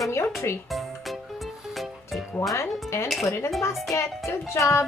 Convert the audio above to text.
From your tree. Take one and put it in the basket. Good job.